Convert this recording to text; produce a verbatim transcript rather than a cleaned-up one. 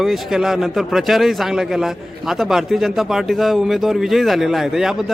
प्रवेश केला, नंतर प्रचारही चांगला केला. आता भारतीय जनता पार्टीचा उमेदवार विजयी झालेला आहे, तर याबद्दल.